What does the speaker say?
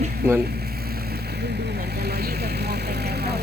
เหมือน ดูเหมือนจะ120มองไปไงมา